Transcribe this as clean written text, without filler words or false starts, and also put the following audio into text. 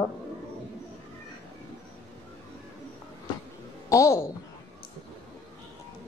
A.